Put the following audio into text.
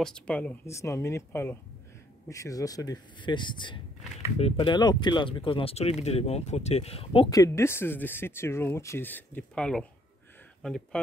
First parlor. This is not mini parlor, which is also the first. But there are a lot of pillars because now story building they won't put here. Okay, this is the sitting room, which is the parlor, and the parlor.